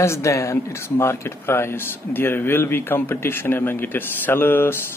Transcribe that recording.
Less than its market price, there will be competition among its sellers.